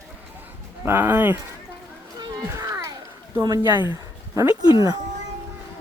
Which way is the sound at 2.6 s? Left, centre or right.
Right.